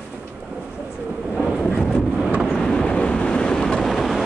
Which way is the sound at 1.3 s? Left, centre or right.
Centre.